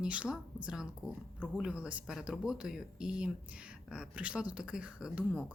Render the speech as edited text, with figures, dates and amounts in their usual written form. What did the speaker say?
Йшла зранку, прогулювалась перед роботою і прийшла до таких думок.